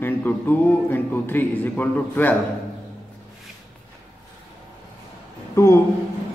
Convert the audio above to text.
Into 2 into 3 is equal to 12. 2.